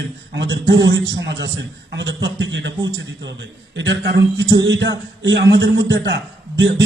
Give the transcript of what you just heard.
আমাদের পুরোহিত সমাজ আছেন, আমাদের প্রত্যেকে এটা পৌঁছে দিতে হবে। এটার কারণ কিছু এটা এই আমাদের মধ্যে একটা।